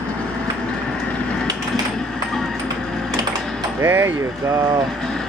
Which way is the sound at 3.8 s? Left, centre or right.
Right.